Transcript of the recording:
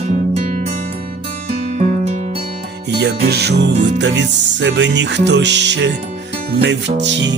Я біжу, та від себе ніхто ще не втік.